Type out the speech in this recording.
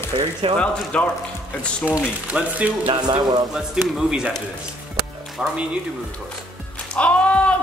Fairy tale? Clouds are dark and stormy. Let's do Not in my world. Let's do movies after this. Why don't me and you do movie quotes? Oh!